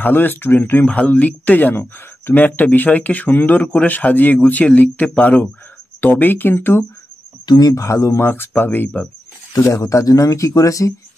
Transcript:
ভালো স্টুডেন্ট, তুমি ভালো লিখতে জানো, তুমি একটা বিষয়কে সুন্দর করে সাজিয়ে গুছিয়ে লিখতে পারো, তবেই কিন্তু তুমি ভালো মার্কস পাবেই পাবে। তো দেখো, তার জন্য আমি কি করেছি?